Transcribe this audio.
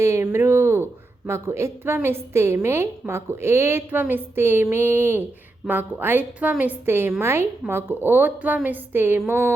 మృ, మాకు ఎత్వమిస్తే మే, మాకు ఏత్వమిస్తే మే, మాకు ఐత్వమిస్తే మై, మాకు ఓత్వమిస్తే మో.